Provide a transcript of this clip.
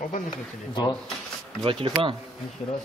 Оба нужны телефон? Да. Два телефона? Нихера.